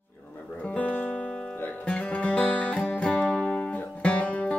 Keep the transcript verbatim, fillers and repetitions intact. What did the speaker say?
You remember how it goes? Yeah. Yeah.